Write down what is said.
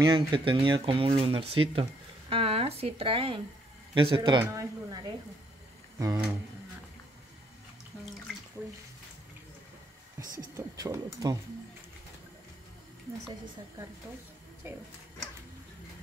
Que tenía como un lunarcito. Ah, sí traen. Pero ¿Ese trae? No es lunarejo. Ah. No, pues. Así está cholotón. No sé si sacar dos. Sí.